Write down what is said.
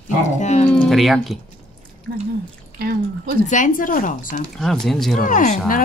Teriyaki. Ma no, è un Cos'è? Zenzero rosa. Ah, zenzero rosa.